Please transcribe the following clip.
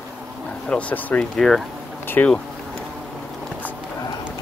Pedal Assist 3 gear 2.